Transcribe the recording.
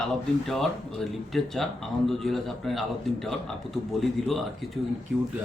Alauddin tower, লিফটের 4, আনন্দ jewellers আপনার Alauddin tower. আপু তো বলি দিল। আর কিছু কিউট।